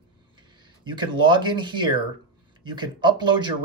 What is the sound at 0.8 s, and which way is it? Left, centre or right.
Speech, centre.